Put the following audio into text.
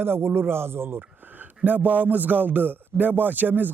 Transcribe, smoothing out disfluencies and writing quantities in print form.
Ne de kulu razı olur. Ne bağımız kaldı, ne bahçemiz.